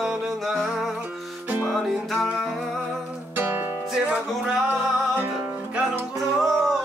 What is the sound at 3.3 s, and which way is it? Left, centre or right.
Music, right.